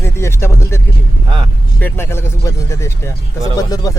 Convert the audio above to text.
नाही, ती एष्ट्या बदलतात किती. पेट नाकाला कसं बदलतात एष्ट्या, तसं बदलत बसायचं.